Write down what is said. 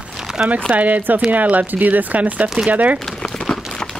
I'm excited. Sophie and I love to do this kind of stuff together.